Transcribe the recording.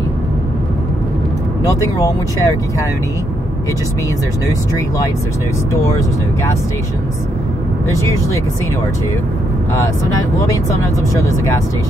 Nothing wrong with Cherokee County. It just means there's no street lights, there's no stores, there's no gas stations. There's usually a casino or two. Sometimes, well, I mean, sometimes I'm sure there's a gas station.